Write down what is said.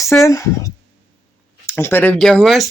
Все, перевдяглась.